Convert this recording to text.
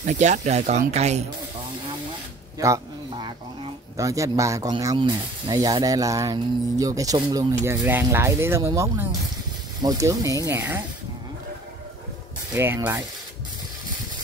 Nó chết rồi còn cây. Còn ông á. Còn bà còn ông. Còn chết bà còn ông nè. Nãy giờ đây là vô cái sung luôn nè, giờ ràng lại đi thôi mai mốt nó môi chướng này ngã. Ràng lại.